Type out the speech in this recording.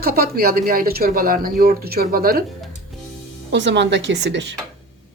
Kapatmayalım yayla çorbalarının, yoğurtlu çorbaların. O zaman da kesilir.